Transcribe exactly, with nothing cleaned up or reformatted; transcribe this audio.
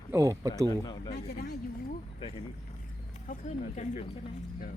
โอ้ ประตู น่าจะได้อยู่ แต่เห็น เขาขึ้นกันอยู่ใช่ไหม ครับ